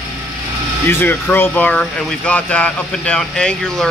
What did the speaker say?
Using a crowbar, and we've got that up and down angular.